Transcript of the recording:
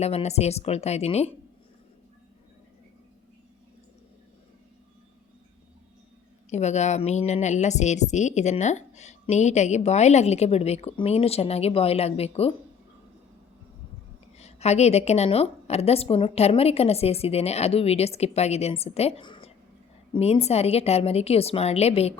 ಎಲ್ಲವನ್ನು ಸೇರಿಸ್ಕೊಳ್ತಾ ಇದ್ದೀನಿ. ಇವಾಗ ಮೀನನ್ನೆಲ್ಲ ಸೇರಿಸಿ ಇದನ್ನು ನೀಟಾಗಿ ಬಾಯ್ಲ್ ಆಗಲಿಕ್ಕೆ ಬಿಡಬೇಕು. ಮೀನು ಚೆನ್ನಾಗಿ ಬಾಯ್ಲ್ ಆಗಬೇಕು. ಹಾಗೆ ಇದಕ್ಕೆ ನಾನು ಅರ್ಧ ಸ್ಪೂನು ಟರ್ಮರಿಕನ್ನು ಸೇರಿಸಿದ್ದೇನೆ. ಅದು ವಿಡಿಯೋ ಸ್ಕಿಪ್ ಆಗಿದೆ ಅನಿಸುತ್ತೆ. ಮೀನು ಸಾರಿಗೆ ಟರ್ಮರಿಕ್ ಯೂಸ್ ಮಾಡಲೇಬೇಕು.